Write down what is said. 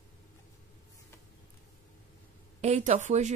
Eight of.